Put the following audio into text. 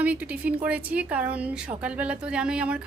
আমি একটু টিফিন করেছি, কারণ সকালবেলা তো জানোই আমার।